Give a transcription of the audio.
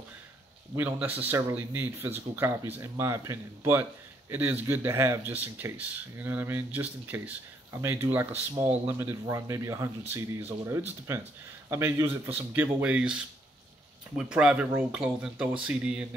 We don't necessarily need physical copies, in my opinion, but it is good to have just in case. You know what I mean? Just in case. I may do like a small limited run, maybe 100 CDs or whatever. It just depends. I may use it for some giveaways with Private Road Clothing, throw a CD in